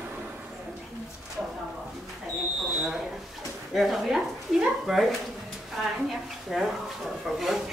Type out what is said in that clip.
Don't know what I'm saying. Yeah. So yeah. Right. Fine, yeah. Yeah, not a problem.